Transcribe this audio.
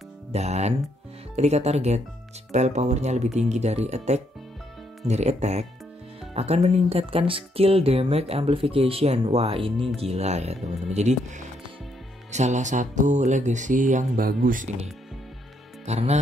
Dan ketika target spell powernya lebih tinggi dari attack akan meningkatkan skill damage amplification. Wah, ini gila ya teman-teman. Jadi salah satu legacy yang bagus ini, karena